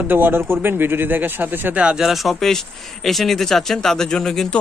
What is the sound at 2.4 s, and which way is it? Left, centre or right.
Speech, centre.